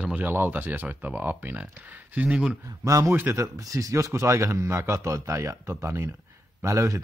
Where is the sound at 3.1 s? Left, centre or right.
Right.